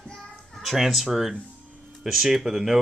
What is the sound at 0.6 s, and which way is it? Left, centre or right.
Speech, centre.